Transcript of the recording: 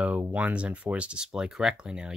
Ones and fours display correctly now.